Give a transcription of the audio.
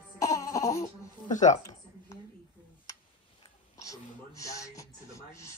What's up?